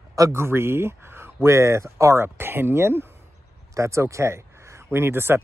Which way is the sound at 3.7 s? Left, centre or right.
Right.